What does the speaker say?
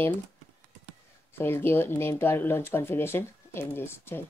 So we'll give name to our launch configuration, ng style.